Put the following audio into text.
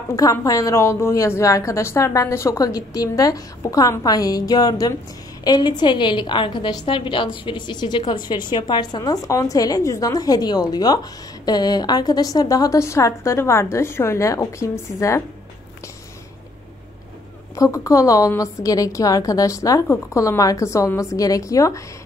Kampanyaları olduğu yazıyor arkadaşlar. Ben de şoka gittiğimde bu kampanyayı gördüm. 50 TL'lik arkadaşlar bir alışveriş, içecek alışverişi yaparsanız 10 TL cüzdanı hediye oluyor. Arkadaşlar daha da şartları vardı. Şöyle okuyayım size. Coca-Cola olması gerekiyor arkadaşlar. Coca-Cola markası olması gerekiyor.